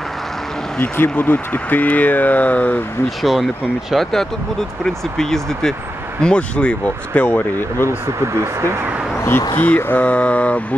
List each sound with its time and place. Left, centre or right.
0.9 s speech: left
3.2 s speech: centre
6.2 s speech: centre
8.4 s speech: right
9.6 s speech: left
10.0 s speech: left